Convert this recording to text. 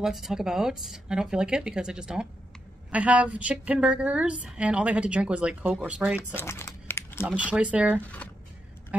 A lot to talk about. I don't feel like it because I just don't. I have chicken burgers, and all I had to drink was like Coke or Sprite, so not much choice there. I